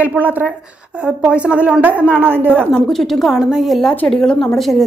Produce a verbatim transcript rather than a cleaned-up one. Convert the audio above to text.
കെൽപ്പുള്ള അത്ര പോയ്സൺ അതിലുണ്ട് എന്നാണ് അതിന്റെ. നമുക്ക് ചുറ്റും കാണുന്ന ഈ എല്ലാ ചെടികളും നമ്മുടെ ശരീരത്തിൽ.